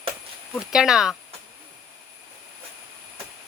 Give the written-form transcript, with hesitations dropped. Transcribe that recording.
പുടിച്ചണോ?